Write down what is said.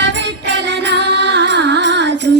ವಿಠಲನ.